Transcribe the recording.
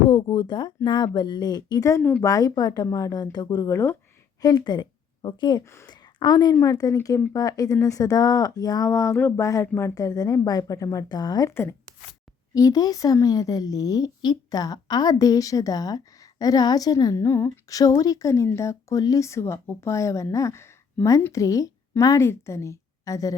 ಹೋಗುವುದ ನಾ ಬಲ್ಲೆ. ಇದನ್ನು ಬಾಯಿಪಾಠ ಮಾಡುವಂಥ ಗುರುಗಳು ಹೇಳ್ತಾರೆ. ಓಕೆ, ಅವನೇನು ಮಾಡ್ತಾನೆ ಕೆಂಪ, ಇದನ್ನು ಸದಾ ಯಾವಾಗಲೂ ಬಾಯ್ಹಾರ್ಟ್ ಮಾಡ್ತಾ ಇರ್ತಾನೆ, ಬಾಯಿಪಾಠ ಮಾಡ್ತಾ ಇರ್ತಾನೆ. ಇದೇ ಸಮಯದಲ್ಲಿ ಇತ್ತ ಆ ದೇಶದ ರಾಜನನ್ನು ಕ್ಷೌರಿಕನಿಂದ ಕೊಲ್ಲಿಸುವ ಉಪಾಯವನ್ನು ಮಂತ್ರಿ ಮಾಡಿರ್ತಾನೆ. ಅದರ.